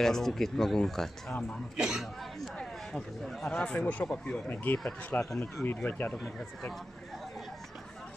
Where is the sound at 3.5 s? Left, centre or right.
Left.